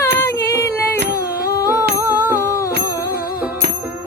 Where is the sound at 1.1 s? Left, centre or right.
Left.